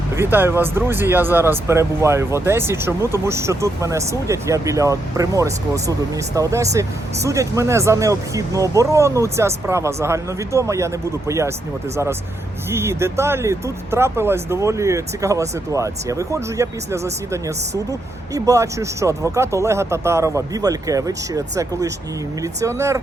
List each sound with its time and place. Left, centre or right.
0.2 s speech: centre
12.7 s speech: centre